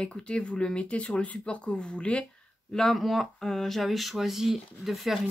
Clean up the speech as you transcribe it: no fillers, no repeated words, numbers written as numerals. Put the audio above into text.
Écoutez, vous le mettez sur le support que vous voulez. Là, moi, j'avais choisi de faire une